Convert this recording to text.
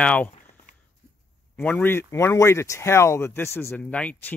Now, one way to tell that this is a